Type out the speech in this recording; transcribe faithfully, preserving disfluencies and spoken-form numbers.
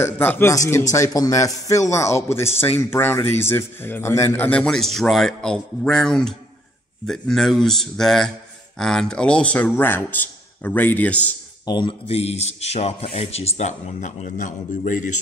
That masking tape on there, fill that up with this same brown adhesive, and then, and then, and then when it's dry, I'll round the nose there, and I'll also route a radius on these sharper edges. That one, that one, and that one will be radius.